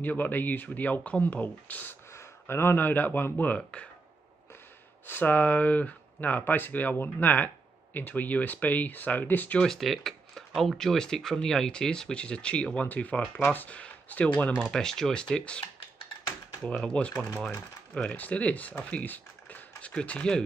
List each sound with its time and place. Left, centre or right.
0.0 s speech: left
2.1 s speech: left
5.0 s speech: left
9.6 s speech: centre; by 14.5 s left
14.7 s speech: centre
16.6 s speech: centre
19.0 s typing: left